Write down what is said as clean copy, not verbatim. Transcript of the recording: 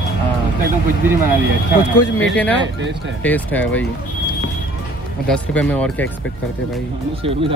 हाँ। एकदम कुछ भी नहीं बना दिया, अच्छा कुछ कुछ मीठे ना टेस्ट है। टेस्ट है वही। 10 रुपये में और क्या एक्सपेक्ट करते भाई।